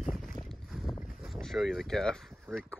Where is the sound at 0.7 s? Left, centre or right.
Centre.